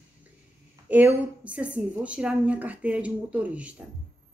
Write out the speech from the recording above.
Eu disse assim, vou tirar minha carteira de motorista.